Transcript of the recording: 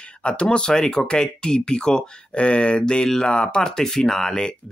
atmosferico che è tipico della parte finale.